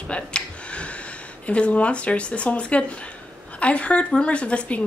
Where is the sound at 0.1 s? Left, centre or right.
Left.